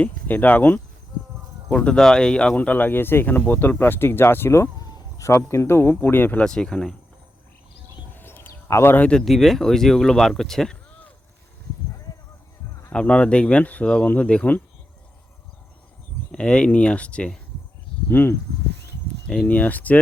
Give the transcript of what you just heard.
এটা আগুন, পল্টুদা এই আগুনটা লাগিয়েছে। এখানে বোতল প্লাস্টিক যা ছিল সব কিন্তু ও পুড়িয়ে ফেলেছে এখানে। আবার হয়তো দিবে, ওই যে ওগুলো বার করছে, আপনারা দেখবেন। শ্রোতা বন্ধু দেখুন, এই নিয়ে আসছে, এই নিয়ে আসছে।